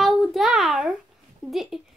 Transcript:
Daar.